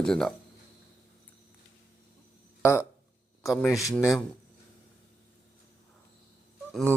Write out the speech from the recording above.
യോജന കമ്മീഷനെ.